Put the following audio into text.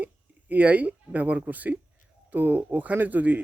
AI ব্যবহার করছি। তো ওখানে যদি